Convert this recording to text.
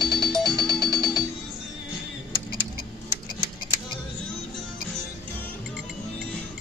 (no speech)